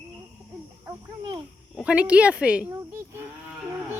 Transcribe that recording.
ওখানে। ওখানে কি আছে? নদীতে, নদী।